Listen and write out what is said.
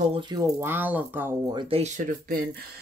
Told you a while ago, or they should have been